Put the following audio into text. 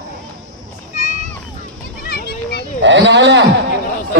ఏం కావాలా?